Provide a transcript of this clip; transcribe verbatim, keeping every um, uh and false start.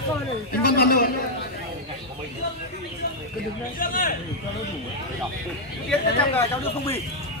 Anh Văn Văn đâu ạ? Tiến trong cháu đưa phong bì.